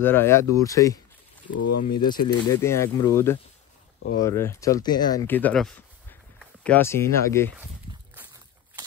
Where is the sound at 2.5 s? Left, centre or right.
Centre.